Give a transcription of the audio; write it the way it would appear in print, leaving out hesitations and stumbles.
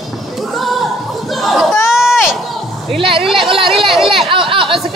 Betul. Relax, relax bola, relax, relax. Out, out.